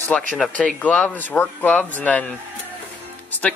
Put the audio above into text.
Selection of TIG gloves, work gloves, and then stick.